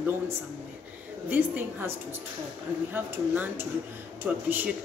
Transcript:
Alone somewhere. This thing has to stop, and we have to learn to appreciate.